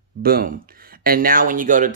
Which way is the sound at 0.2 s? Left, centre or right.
Right.